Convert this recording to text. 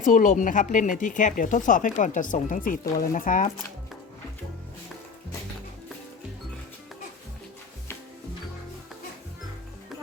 สู้ลมนะครับ เล่นในที่แคบเดี๋ยวทดสอบให้ก่อนจัดส่งทั้ง 4 ตัวเลยนะครับ